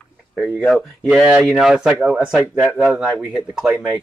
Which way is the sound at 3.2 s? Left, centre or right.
Centre.